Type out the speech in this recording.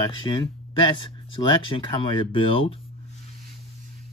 Best selection Kamen Rider Build.